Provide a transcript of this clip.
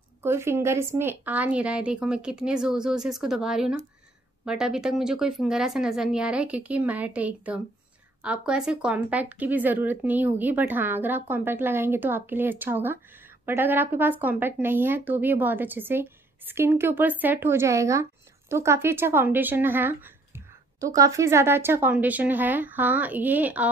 कोई फिंगर इसमें आ नहीं रहा है। देखो मैं कितने ज़ोर ज़ोर से इसको दबा रही हूँ ना, बट अभी तक मुझे कोई फिंगर ऐसा नज़र नहीं आ रहा है क्योंकि मैट है एकदम। आपको ऐसे कॉम्पैक्ट की भी ज़रूरत नहीं होगी, बट हाँ अगर आप कॉम्पैक्ट लगाएंगे तो आपके लिए अच्छा होगा, बट अगर आपके पास कॉम्पैक्ट नहीं है तो भी ये बहुत अच्छे से स्किन के ऊपर सेट हो जाएगा। तो काफ़ी अच्छा फाउंडेशन है, तो काफ़ी ज़्यादा अच्छा फाउंडेशन है। हाँ ये।